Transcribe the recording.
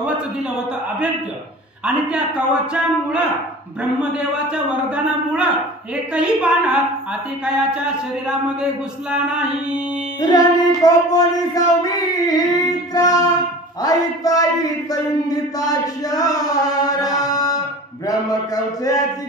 कवच दिलं होतं अभेद्य, आणि त्या कवचामुळं, ब्रह्मदेवाच्या वरदानामुळं एकही बाण अतिकायाच्या शरीरामध्ये घुसला नाही. रणी कोपोनी सौमित्रा ऐता इंदिताक्षरा ब्रह्मकवचाची.